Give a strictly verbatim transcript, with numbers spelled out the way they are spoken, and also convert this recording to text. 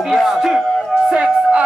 Two, six.